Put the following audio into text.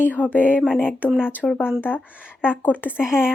হবে, মানে একদম নাছোড়বান্দা, রাগ করতেছে। হ্যাঁ।